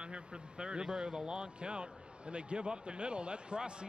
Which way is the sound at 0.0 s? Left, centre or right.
Right.